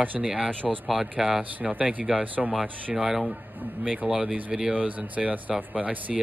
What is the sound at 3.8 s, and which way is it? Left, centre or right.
Speech, right.